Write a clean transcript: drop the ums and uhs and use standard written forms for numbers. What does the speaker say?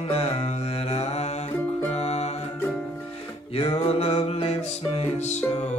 Now that I cry, your love lifts me so.